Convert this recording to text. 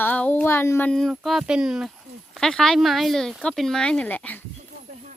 วันมันก็เป็นคล้ายๆไม้เลย ก็เป็นไม้นั่นแหละ